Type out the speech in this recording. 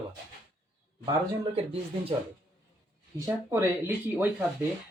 12 জন লোকের 20 দিন চলে। হিসাব করে লিখি ওই খাদ্যে।